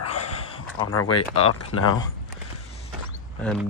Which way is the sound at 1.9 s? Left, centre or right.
Centre.